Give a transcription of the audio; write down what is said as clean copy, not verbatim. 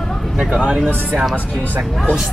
なんか周りの視線あまり気にしたくない。押し